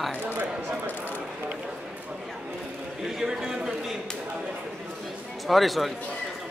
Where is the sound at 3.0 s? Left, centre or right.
Centre.